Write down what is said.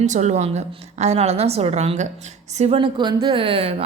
சொல்லுவாங்க. அதனால தான் சொல்கிறாங்க. சிவனுக்கு வந்து.